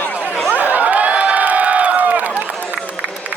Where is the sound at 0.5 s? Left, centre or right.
Right.